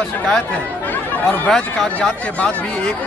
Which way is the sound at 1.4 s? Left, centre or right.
Centre.